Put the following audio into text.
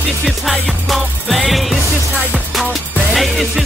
This is how you pump bass. This is how you pump bass. Hey, this is.